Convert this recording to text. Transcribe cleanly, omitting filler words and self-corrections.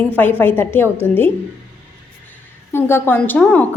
5, 5:30 అవుతుంది. ఇంకా కొంచెం.